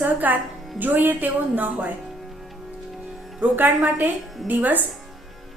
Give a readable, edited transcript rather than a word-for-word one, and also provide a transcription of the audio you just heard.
સહકાર જોઈએ તેવો ન હોય. રોકાણ માટે દિવસ.